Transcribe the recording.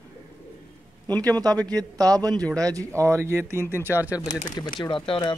उनके मुताबिक ये ताबन जोड़ा है जी, और ये 3-3 4-4 बजे तक के बच्चे उड़ाता है। और।